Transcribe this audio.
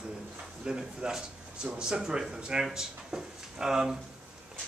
The limit for that. So we'll separate those out.